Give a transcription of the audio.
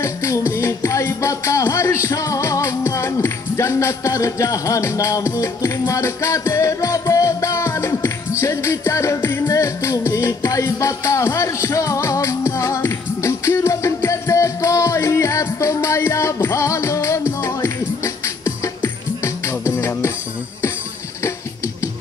তুমি পাইবা তাহার সম্মান, জান্নাত আর জাহান্নাম তোমার কাজের অবদান। শেষ বিচার দিনে তুমি পাইবা তাহার সম্মান। দুঃখী রবিনকে দে কই এত মায়া ভালো নয়। Robin.